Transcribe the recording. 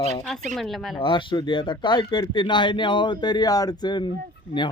असं म्हणलं मला. असू दे, आता काय करते, नाही न्यावं तरी अडचण. न्यावं.